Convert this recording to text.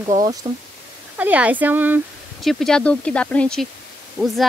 Gostam. Aliás, é um tipo de adubo que dá pra gente usar.